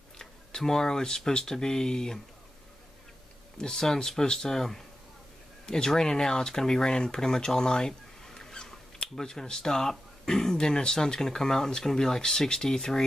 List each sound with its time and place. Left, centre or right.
0.2 s speech: centre
3.6 s speech: centre